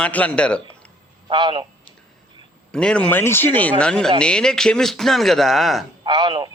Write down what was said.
మాటలు అంటారు. అవును. నేను మనిషిని, నన్ను నేనే క్షమిస్తున్నాను కదా. అవును.